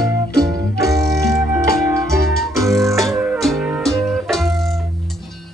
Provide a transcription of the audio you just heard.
(no speech)